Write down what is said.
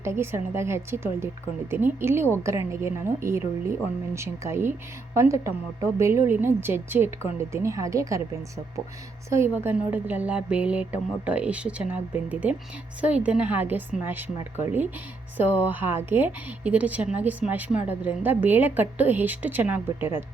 ಸಣ್ಣದಾಗಿ ಹಚ್ಚಿ ತೊಳೆದಿಟ್ಕೊಂಡಿದ್ದೀನಿ. ಇಲ್ಲಿ ಒಗ್ಗರಣೆಗೆ ನಾನು ಈರುಳ್ಳಿ, ಒಣಮೆಣ್ಸಿನ್ಕಾಯಿ, ಒಂದು ಟೊಮೊಟೊ, ಬೆಳ್ಳುಳ್ಳಿನ ಜಜ್ಜಿ ಇಟ್ಕೊಂಡಿದ್ದೀನಿ, ಹಾಗೆ ಕರಿಬೇವಿನ ಸೊಪ್ಪು. ಸೊ ಇವಾಗ ನೋಡಿದ್ರಲ್ಲ, ಬೇಳೆ ಟೊಮೊಟೊ ಎಷ್ಟು ಚೆನ್ನಾಗಿ ಬೆಂದಿದೆ. ಸೊ ಇದನ್ನು ಹಾಗೆ ಸ್ಮ್ಯಾಶ್ ಮಾಡ್ಕೊಳ್ಳಿ. ಸೊ ಹಾಗೆ ಇದನ್ನು ಚೆನ್ನಾಗಿ ಸ್ಮ್ಯಾಶ್ ಮಾಡೋದ್ರಿಂದ ಬೇಳೆ ಕಟ್ಟು ಎಷ್ಟು ಚೆನ್ನಾಗಿ ಬಿಟ್ಟಿರುತ್ತೆ.